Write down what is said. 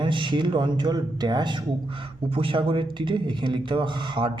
Shield অঞ্চল dash উপসাগরের তীরে, এখানে লিখতে হবে।